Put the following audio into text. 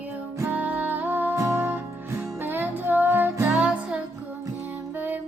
မင်းတို့တာချက်ကိုမြင်ပေ။